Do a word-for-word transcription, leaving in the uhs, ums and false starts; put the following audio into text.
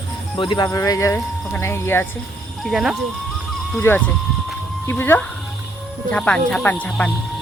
বৌদি বাপের বাড়ি যাবে, ওখানে ইয়ে আছে, কি জানো, পুজো আছে। কি পুজো? ঝাপান ঝাপান ঝাপান।